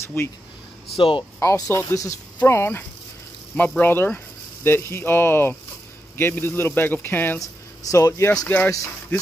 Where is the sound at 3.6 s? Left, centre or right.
Left.